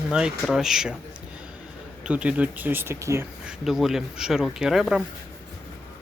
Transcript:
Найкраще. Тут йдуть ось такі доволі широкі ребра.